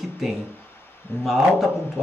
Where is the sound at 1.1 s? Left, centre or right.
Left.